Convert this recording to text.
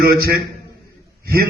রয়েছে।